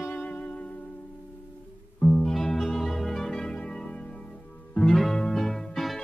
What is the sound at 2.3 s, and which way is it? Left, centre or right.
Music, centre.